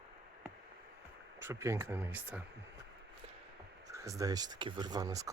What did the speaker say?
Przepiękne miejsce. Trochę zdaje się takie wyrwane z